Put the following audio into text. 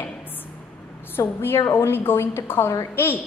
So we are only going to color 8.